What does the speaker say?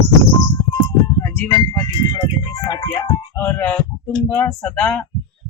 ಜೀವಂತವಾಗಿ ಇಟ್ಕೊಳ್ಳೋದಕ್ಕೆ ಸಾಧ್ಯ. ಅವರ ಕುಟುಂಬ ಸದಾ.